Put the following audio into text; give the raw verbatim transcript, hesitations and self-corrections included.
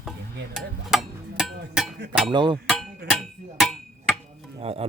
ต่ำลง เอาเอา.